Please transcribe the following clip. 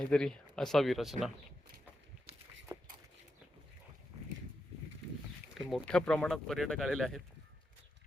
काहीतरी असावी रचना. ते मोठ्या प्रमाणात पर्यटक आलेले आहेत.